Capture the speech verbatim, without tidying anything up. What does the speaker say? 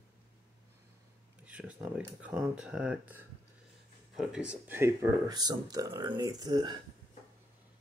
Make sure it's not making contact. Put a piece of paper or something underneath it.